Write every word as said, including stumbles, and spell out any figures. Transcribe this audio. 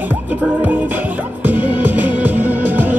뿌리지.